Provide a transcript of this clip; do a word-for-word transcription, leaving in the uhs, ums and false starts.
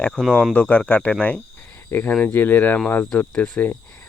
এখনো অন্ধকার কাটে নাই। এখানে জেলেরা মাছ ধরতেছে।